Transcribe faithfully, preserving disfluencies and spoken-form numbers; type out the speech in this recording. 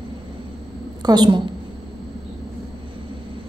Cosmo.